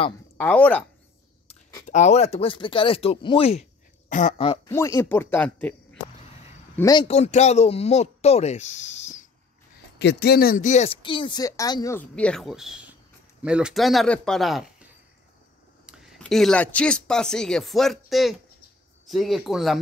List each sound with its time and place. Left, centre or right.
0.4 s speech: centre
1.9 s speech: left
4.5 s speech: centre
6.8 s speech: centre
9.9 s speech: left; by 19.8 s centre